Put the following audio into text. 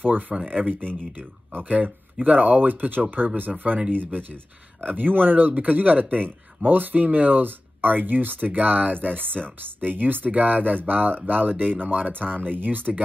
Forefront of everything you do, okay? You got to always put your purpose in front of these bitches. If you one of those, because you got to think, most females are used to guys that simps. They used to guys that's validating them all the time. They used to